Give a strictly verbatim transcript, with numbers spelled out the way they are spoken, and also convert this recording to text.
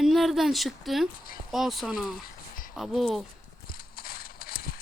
Nereden çıktın? Al sana. Abo.